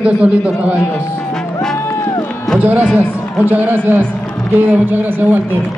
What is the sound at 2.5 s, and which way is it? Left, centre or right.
Music, centre.